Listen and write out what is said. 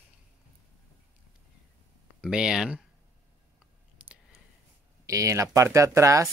Vean. Y en la parte de atrás